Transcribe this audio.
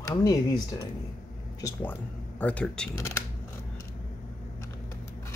How many of these did I need? Just one. R13.